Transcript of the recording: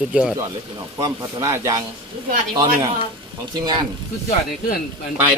สุดยอด สุดยอดเลยพี่น้องความพัฒนาอย่าง ต่อเนื่องของทีมงาน สุดยอดเลยคืออัน ไป